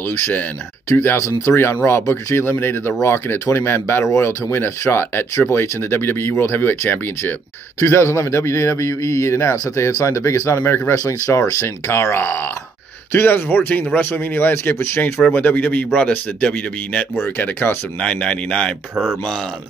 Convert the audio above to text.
Evolution. 2003 on Raw, Booker T eliminated The Rock in a 20-man battle royal to win a shot at Triple H in the WWE World Heavyweight Championship. 2011, WWE announced that they had signed the biggest non-American wrestling star, Sin Cara. 2014, the wrestling media landscape was changed forever when WWE brought us the WWE Network at a cost of $9.99 per month.